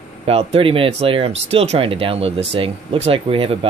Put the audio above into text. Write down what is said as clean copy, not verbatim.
About 30 minutes later, I'm still trying to download this thing. Looks like we have about